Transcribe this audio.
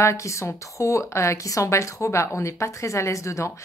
Qui sont trop, qui s'emballent trop, bah, on n'est pas très à l'aise dedans.